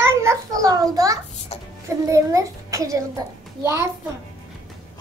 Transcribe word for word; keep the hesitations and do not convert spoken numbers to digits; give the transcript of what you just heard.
Nasıl oldu? Fındığımız kırıldı. Yersin.